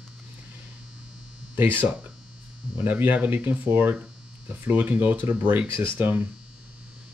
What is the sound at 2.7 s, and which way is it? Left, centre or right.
Speech, right.